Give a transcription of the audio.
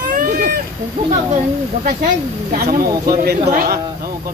Xong rồi có bên đó.